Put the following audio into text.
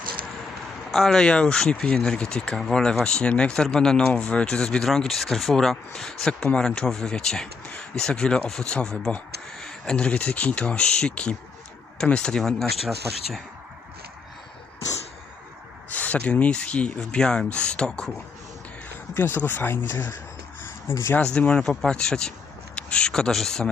Ale ja już nie piję energetyka. Wolę właśnie nektar bananowy, czy to z Biedronki, czy z Carrefoura, sok pomarańczowy, wiecie. I sok wieloowocowy, bo energetyki to siki. Tam jest stadion, no jeszcze raz patrzcie. Stadion miejski w Białymstoku. W Białymstoku fajnie, tak na gwiazdy można popatrzeć. Szkoda, że same.